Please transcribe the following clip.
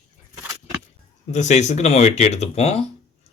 இந்த சைஸுக்கு நம்ம வெட்டி எடுத்துப்போம்.